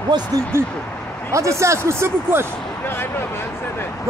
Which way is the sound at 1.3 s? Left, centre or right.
Right.